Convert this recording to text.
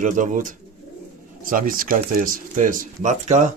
Rodowód. Samiczka to jest matka.